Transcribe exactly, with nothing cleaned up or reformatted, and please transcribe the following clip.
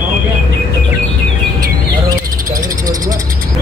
Mau dia tetap harus jangkrik dua-dua.